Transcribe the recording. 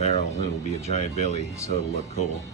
Barrel, and it'll be a giant billy, so it'll look cool.